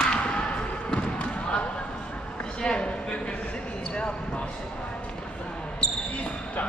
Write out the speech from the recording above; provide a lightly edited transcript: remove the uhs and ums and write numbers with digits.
谢谢。